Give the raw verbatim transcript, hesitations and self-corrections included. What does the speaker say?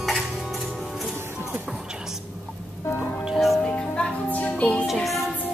Gorgeous. Gorgeous. Gorgeous.